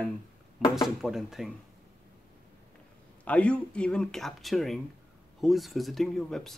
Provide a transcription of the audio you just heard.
And most important thing, are you even capturing who is visiting your website?